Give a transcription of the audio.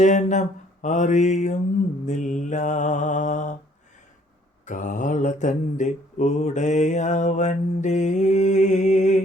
ജനം അറിയുന്നില്ല. കാള തന്റെ ഉടയവന്റെ.